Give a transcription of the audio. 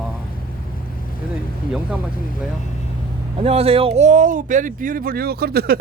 그래서 이렇게 영상만 찍는 거예요. 안녕하세요. 오, very beautiful you.